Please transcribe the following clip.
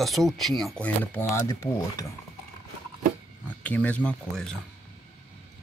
Tá soltinho, ó, correndo pra um lado e pro outro. Aqui a mesma coisa.